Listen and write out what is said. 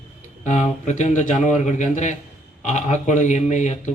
ಪ್ರತಿಯೊಂದು ಜಾನುವಾರುಗಳಿಗೆ, ಅಂದರೆ ಆಕಳು, ಎಮ್ಮೆ, ಎತ್ತು.